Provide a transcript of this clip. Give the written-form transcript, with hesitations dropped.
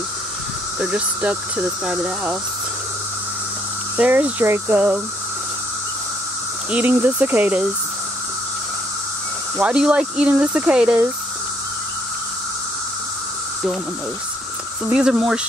They're just stuck to the side of the house. There's Drayco eating the cicadas. Why do you like eating the cicadas? Doing the most. So these are more